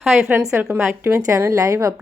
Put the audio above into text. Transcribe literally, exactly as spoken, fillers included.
Hi friends, welcome back to my channel. Live.